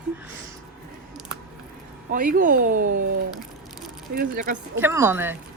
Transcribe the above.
아, 이거 약간 캔만해.